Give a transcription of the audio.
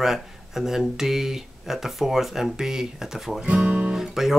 Fret, and then D at the fourth and B at the fourth. But you're